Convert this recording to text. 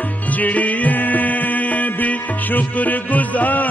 चिड़िए भी शुक्रगुजार।